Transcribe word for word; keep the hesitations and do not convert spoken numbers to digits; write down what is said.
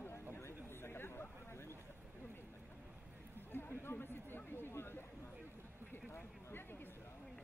Non, mais c'était pour... Dernière question.